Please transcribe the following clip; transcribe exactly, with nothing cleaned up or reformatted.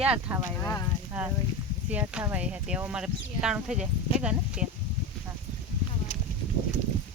તૈયાર થવા આવ્યા. હા, તૈયાર થવા આવ્યા તે અમારે ટાણું થઈ જાય. ભેગા ને તૈયાર. હા.